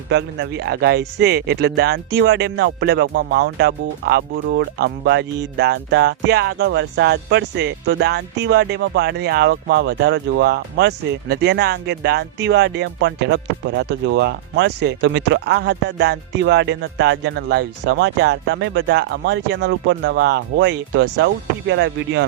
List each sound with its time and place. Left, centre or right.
0.1 s speech: right